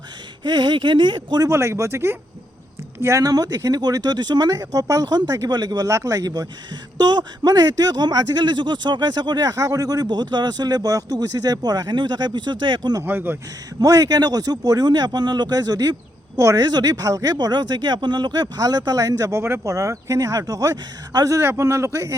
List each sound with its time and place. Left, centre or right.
0.4 s speech: right
1.5 s a man's voice: right
4.5 s a man's voice: right
13.0 s speech: right
13.8 s a man's voice: right
17.3 s speech: right
19.7 s a man's voice: right
21.3 s a man's voice: right